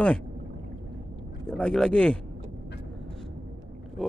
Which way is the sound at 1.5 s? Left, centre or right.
Centre.